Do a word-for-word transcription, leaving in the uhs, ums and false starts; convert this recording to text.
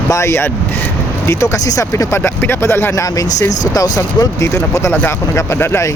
Bayad. Dito kasi sa pinapada, pinapadalhan namin since twenty twelve, dito na po talaga ako nagapadala eh.